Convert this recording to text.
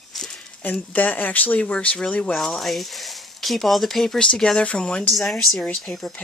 And that actually works really well. I keep all the papers together from one designer series paper.